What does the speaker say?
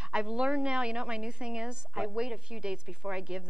I've learned now, you know what my new thing is? I wait a few dates before I give